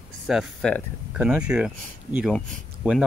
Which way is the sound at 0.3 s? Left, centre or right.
Centre.